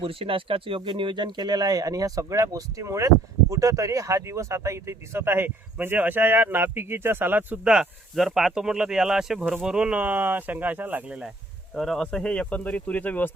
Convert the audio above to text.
बुरशीनाशकाचं योग्य नियोजन केलेलं आहे आणि ह्या सगळ्या गोष्टीमुळेच कुठंतरी हा दिवस आता इथे दिसत आहे. म्हणजे अशा या नापिकीच्या सालात सुद्धा जर पाहतो म्हटलं तर याला असे भरभरून शेंगा अशा लागलेल्या आहे. तर असं हे एकंदरीत तुरीचं व्यवस्था.